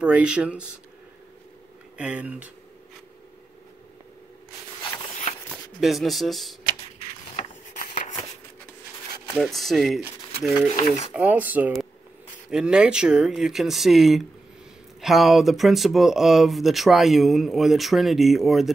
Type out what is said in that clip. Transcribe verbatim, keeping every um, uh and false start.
Corporations and businesses. Let's see, there is also, in nature, you can see how the principle of the triune or the Trinity or the